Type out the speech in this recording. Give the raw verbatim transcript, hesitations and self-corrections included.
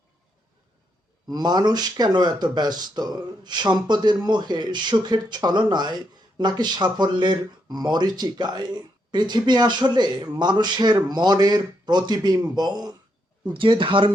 মানুষ কেন এত ব্যস্ত? সম্পদের মোহে, সুখের ছলনায়, নাকি সাফল্যের মরীচিকায়? পৃথিবী আসলে মানুষের মনের প্রতিবিম্ব। যে ধার্মিক।